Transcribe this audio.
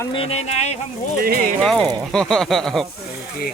มันมีในคำพูด ว้าว โอเค.